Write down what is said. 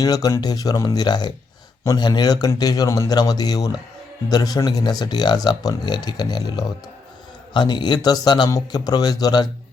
निळकंठेश्वर मंदिर आहे. म्हणून ह्या निळकंठेश्वर मंदिरामध्ये येऊन दर्शन घेण्यासाठी आज आपण या ठिकाणी आलेलो आहोत. आणि येत असताना मुख्य प्रवेशद्वारा.